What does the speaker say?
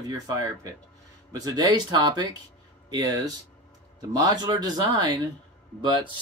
Your fire pit. But today's topic is the modular design, but